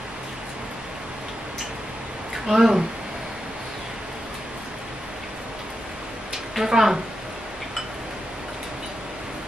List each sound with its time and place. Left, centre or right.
2.3 s speech: centre
6.6 s speech: centre